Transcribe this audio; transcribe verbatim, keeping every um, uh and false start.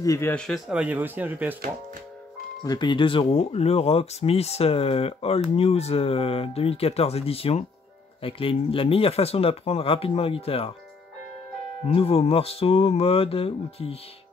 Des V H S. Ah bah il y avait aussi un jeu P S trois. On a payé deux euros. Le Rocksmith euh, All News euh, deux mille quatorze édition. Avec les, la meilleure façon d'apprendre rapidement la guitare. Nouveau morceau, mode, outils.